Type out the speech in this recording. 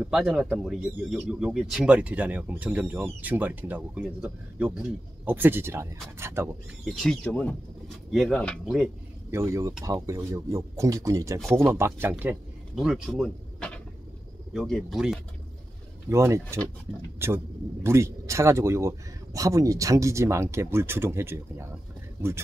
빠져나갔던 물이 여기에 증발이 되잖아요. 그러면 점점점 증발이 된다고. 그러면서도 요 물이 없어지질 않아요. 찼다고. 이 주의점은 얘가 물에 여기 봐갖고 여기 공기꾼이 있잖아요. 그거만 막지 않게 물을 주면 여기에 물이 요 안에 저 물이 차가지고 요거 화분이 잠기지 않게 물 조정해줘요. 그냥 물.